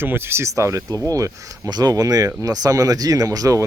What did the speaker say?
Чомусь всі ставлять ловоли, можливо, вони на саме надійне, можливо,